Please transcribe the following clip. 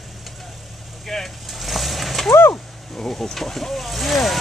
Okay. Woo! Oh, hold on. Yeah.